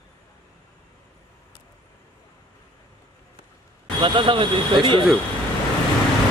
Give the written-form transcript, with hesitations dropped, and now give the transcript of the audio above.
बता था मैं तुझे। एक्सक्लूसिव।